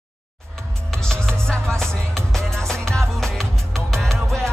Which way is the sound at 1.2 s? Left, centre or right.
Centre.